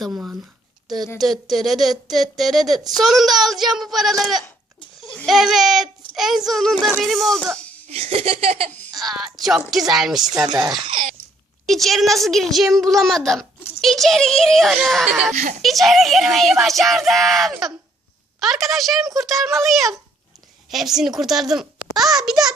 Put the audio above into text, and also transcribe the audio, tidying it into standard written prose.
Zamanı. Dıt dıt dırı dıt dıt dırı dıt. Sonunda alacağım bu paraları. Evet, en sonunda benim oldu. Aa, çok güzelmiş tadı. İçeri nasıl gireceğimi bulamadım. İçeri giriyorum. İçeri girmeyi başardım. Arkadaşlarımı kurtarmalıyım. Hepsini kurtardım. Aa, bir daha.